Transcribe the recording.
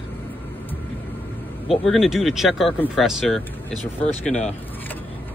What we're gonna do to check our compressor is we're first gonna